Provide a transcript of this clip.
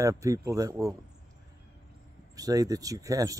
Have people that will say that you cast